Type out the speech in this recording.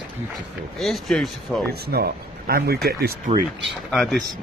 Beautiful. It is beautiful. It's not. And we get this bridge, this